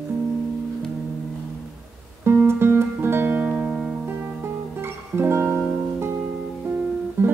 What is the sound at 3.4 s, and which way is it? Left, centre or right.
Music, centre.